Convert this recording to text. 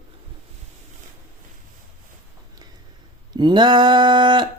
Na.